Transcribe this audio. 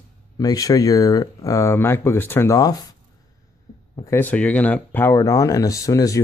Make sure your MacBook is turned off. Okay, so you're gonna power it on, and as soon as you